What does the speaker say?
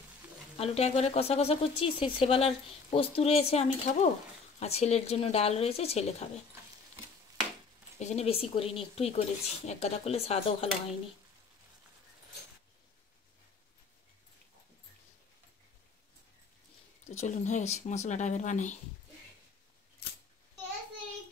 আলুটা একবারে কষা কষা করছি, সে সেবালার পোস্ত রয়েছে আমি খাবো, আর ছেলের জন্য ডাল রয়েছে ছেলে খাবে, ওই জন্য বেশি করিনি, একটুই করেছি। এক গাদা করলে স্বাদও ভালো হয়নি। তো চলুন হয়ে গেছে, মশলাটা এবার বানাই।